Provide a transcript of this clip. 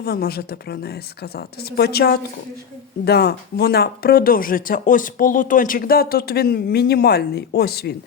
Ви можете про неї сказати? Спочатку, да, вона продовжується. Ось полутончик, да, тут він мінімальний, ось він.